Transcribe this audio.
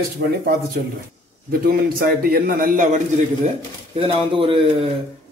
Taste பண்ணி பார்த்து சொல்கிறேன். இப்போ 2 மினிட்ஸ் ஆகிட்டு எண்ணெய் நல்லா வடிஞ்சிருக்குது. இதை நான் வந்து ஒரு